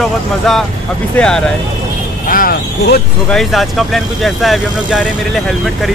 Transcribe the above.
बहुत मज़ा अभी से आ रहा है। हाँ बहुत। तो गाइस आज का प्लान कुछ ऐसा है, अभी हम लोग जा रहे हैं मेरे लिए हेलमेट खरीद।